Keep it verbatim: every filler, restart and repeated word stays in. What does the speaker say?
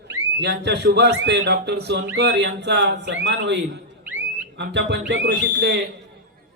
यांच्या शुभ हस्ते डॉक्टर सोनकर यांचा सन्मान होईल. आमच्या पंचक्रोशीतले.